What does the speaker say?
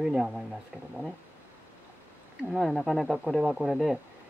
ふうには思いますけどもね。まあ、なかなかこれはこれで。